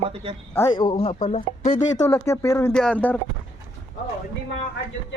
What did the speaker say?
Matik yan. Ay, oo nga pala. Pwede itulak yan pero hindi andar. Oo, hindi makakadyot.